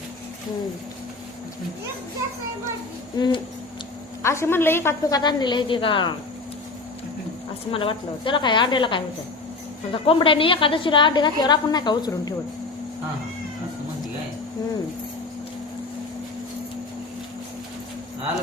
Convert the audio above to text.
हम्म. असे म्हणलं एकात पिकात आणलेलं आहे की का, असं मला वाटलं. त्याला काय अंड्याला काय होतं? आता कोंबड्याने एकादशीला अंडे घातल्यावर आपण नाही का उचलून ठेवत? हा, असं म्हणते काय? हम्म. आलं.